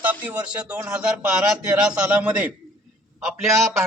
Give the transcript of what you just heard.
शताब्दी वर्ष 2012-13 सालामध्ये आपल्या.